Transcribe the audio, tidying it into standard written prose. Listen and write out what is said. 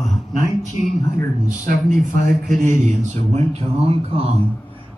1,975 Canadians that went to Hong Kong.